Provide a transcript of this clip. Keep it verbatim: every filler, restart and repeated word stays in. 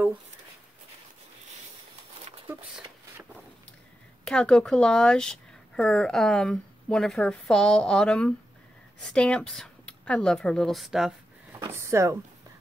Oops. Calico Collage, her um, one of her fall autumn stamps. I love her little stuff. So.